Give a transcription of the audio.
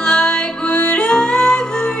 Like whatever.